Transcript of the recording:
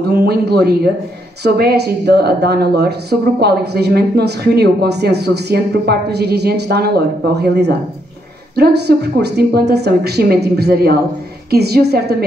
Do Moinho de Loriga, sob a égide da Analor, sobre o qual infelizmente não se reuniu o consenso suficiente por parte dos dirigentes da Analor para o realizar. Durante o seu percurso de implantação e crescimento empresarial, que exigiu certamente